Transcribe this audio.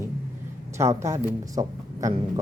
ชาวใต้ดินประสบกัน